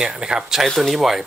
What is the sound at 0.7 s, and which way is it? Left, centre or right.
Speech, centre.